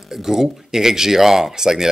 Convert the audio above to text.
Groulx, Éric Girard, Saguenay.